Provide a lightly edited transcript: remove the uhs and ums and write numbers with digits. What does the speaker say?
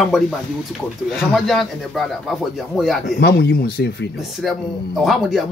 Somebody must be able to control. Asamoah Gyan and the brother, Baffour Gyan, mo yɛ adeɛ. Ma mo yi mo nsɛm firi ne hɔ. Mesrɛ mo, ɔha mo deɛ.